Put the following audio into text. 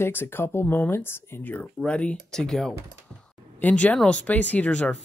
Takes a couple moments and you're ready to go. In general, space heaters are